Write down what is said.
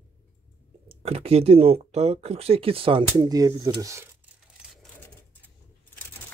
47.48 santim diyebiliriz.